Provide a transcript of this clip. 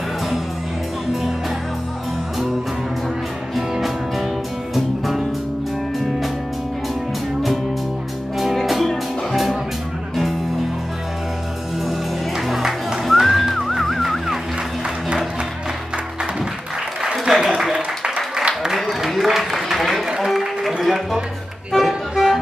Muchas gracias. ¿Está bien el sonido? ¿Se escucha bien? ¿No muy alto? ¿Está bien?